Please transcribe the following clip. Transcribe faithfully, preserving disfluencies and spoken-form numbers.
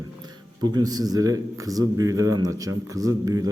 Bugün sizlere kızıl büyüleri anlatacağım. Kızıl büyüler